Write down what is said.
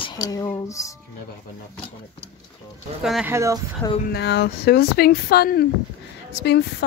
Tails. You can never have enough Sonic. Gonna head off home now. So it's been fun. It's been fun.